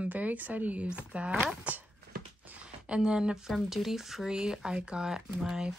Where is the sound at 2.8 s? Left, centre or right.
Centre.